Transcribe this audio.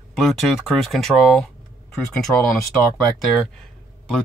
Bluetooth cruise control on a stalk back there.